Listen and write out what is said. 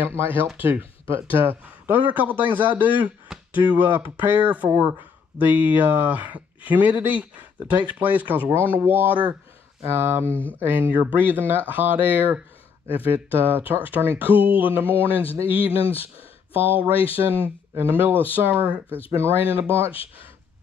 It might help too. But those are a couple things I do to prepare for the humidity that takes place because we're on the water and you're breathing that hot air. If it starts turning cool in the mornings and the evenings, fall racing in the middle of summer, if it's been raining a bunch,